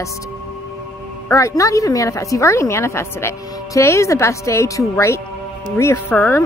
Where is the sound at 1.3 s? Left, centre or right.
Left.